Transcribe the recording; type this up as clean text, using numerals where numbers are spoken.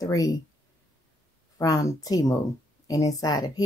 3 from Temu. And inside of